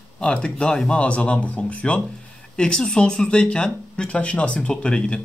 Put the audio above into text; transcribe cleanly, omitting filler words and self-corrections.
Artık daima azalan bu fonksiyon. Eksi sonsuzdayken lütfen şimdi asimptotlara gidin.